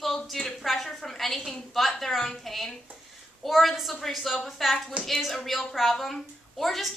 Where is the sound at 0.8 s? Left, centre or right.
Centre.